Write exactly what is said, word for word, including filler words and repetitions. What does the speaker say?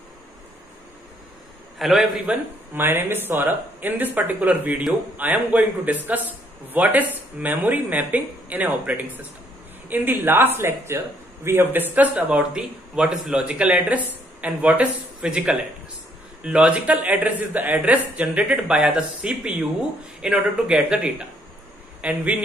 Hello everyone, my name is Saurabh. In this particular video, I am going to discuss what is memory mapping in an operating system. In the last lecture, we have discussed about the what is logical address and what is physical address. Logical address is the address generated by the C P U in order to get the data. And we